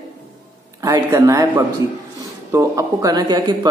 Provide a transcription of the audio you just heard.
Hide करना है PUBG. तो आपको करना क्या है कि